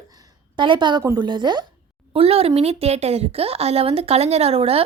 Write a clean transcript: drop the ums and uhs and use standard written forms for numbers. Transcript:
தலைப்பாக கொண்டுள்ளது. உள்ள ஒரு மினி தியேட்டர் இருக்குது. அதில் வந்து கலைஞரோட.